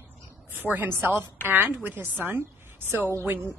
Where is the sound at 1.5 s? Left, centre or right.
Right.